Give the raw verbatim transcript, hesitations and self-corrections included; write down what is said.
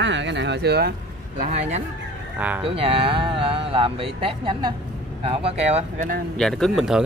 À, cái này hồi xưa là hai nhánh. À. Chủ nhà làm bị tét nhánh đó, à, không có keo á, cái nó giờ nó cứng bình thường.